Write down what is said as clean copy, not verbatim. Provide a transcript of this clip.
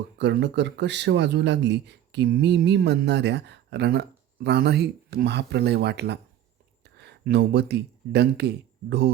कर्णकर्कश वाजू लागली की मी मी म्हणणाऱ्या रानाही महाप्रलय वाटला. नौबती, डंके, ढोल.